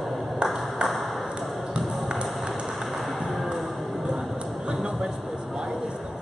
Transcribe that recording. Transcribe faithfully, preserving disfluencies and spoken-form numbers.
No bench press. Why is